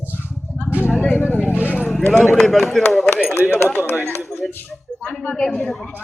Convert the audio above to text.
ಗಿಡ ಬೆಳೆಸ್ತೀರ ಬರ್ರಿ.